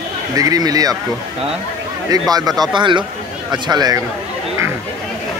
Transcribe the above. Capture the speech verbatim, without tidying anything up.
Degree मिली आपको। हाँ। एक बात बताओ, पहन लो, अच्छा लगेगा।